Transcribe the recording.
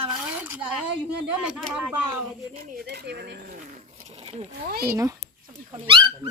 เอ้ยอีหล่าเอ้ย อยู่เฮือนเด้อ แม่สิไปหาผู้บ่าว อยู่นี่นี่ได้ตีวันนี้ นี่เนาะ